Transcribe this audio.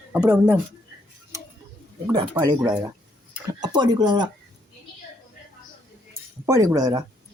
அப்புறம் வந்து கூட அப்பா அழியக்கூடாதுடா, அப்பா அழியக்கூடாதுடா, அப்பா அழியக்கூடாதுடா.